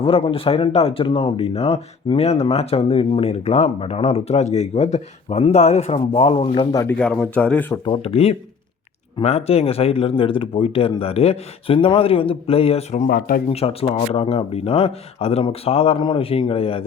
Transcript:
அவரை கொஞ்சம் சைலண்ட்டாக வச்சுருந்தோம் அப்படின்னா உண்மையாக அந்த மேட்சை வந்து வின் பண்ணியிருக்கலாம். பட் ஆனால் ருதுராஜ் கெய்க்வாட் வந்தார், ஃப்ரம் பால் ஒன்லேருந்து அடிக்க ஆரம்பித்தார். ஸோ டோட்டலி மேட்சே எங்கள் சைட்லேருந்து எடுத்துகிட்டு போயிட்டே இருந்தார். ஸோ இந்த மாதிரி வந்து பிளேயர்ஸ் ரொம்ப அட்டாக்கிங் ஷாட்ஸ்லாம் ஆடுறாங்க அப்படின்னா அது நமக்கு சாதாரணமான விஷயம் கிடையாது.